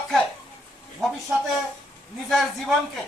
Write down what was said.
ভবিষ্যতে নিজের জীবনকে।